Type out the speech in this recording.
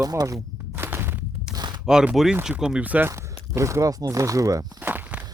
Замажу арборінчиком, і все прекрасно заживе.